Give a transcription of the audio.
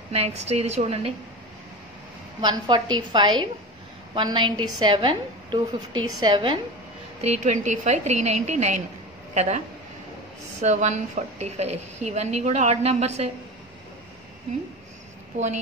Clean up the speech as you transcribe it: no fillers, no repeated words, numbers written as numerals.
Next ఇది చూడండి, 145, 197, 257, 325, 399 కదా. సో 145 ఇవన్నీ కూడా ఆడ్ నెంబర్సే. పోనీ.